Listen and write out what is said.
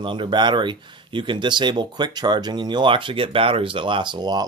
Under battery, you can disable quick charging and you'll actually get batteries that last a lot